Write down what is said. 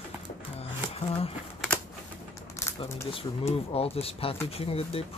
Let me just remove all this packaging that they